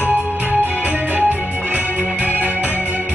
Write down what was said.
(no speech)